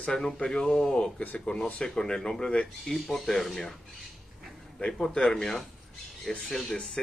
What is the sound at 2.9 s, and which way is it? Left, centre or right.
Speech, centre.